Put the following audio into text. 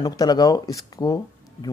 नुक्ता लगाओ इसको।